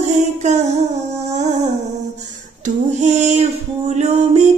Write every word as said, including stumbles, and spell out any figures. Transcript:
है कहाँ, तू है फूलों में।